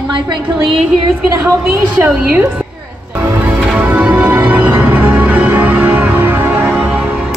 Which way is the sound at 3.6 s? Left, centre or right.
Centre.